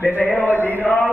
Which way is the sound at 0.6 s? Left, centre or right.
Left.